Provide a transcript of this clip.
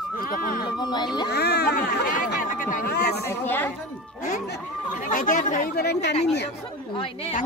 অকণ ল'ব নোৱাৰিলে। এতিয়া ধৰি পেলাই টানি নিয়া।